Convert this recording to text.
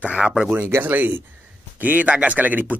Apa lagi nih, gas lagi. Kita gas lagi di.